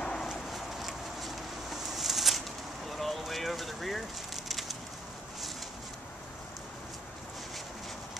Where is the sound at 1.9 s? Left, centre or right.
Centre.